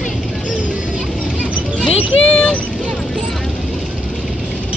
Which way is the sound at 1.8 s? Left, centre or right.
Left.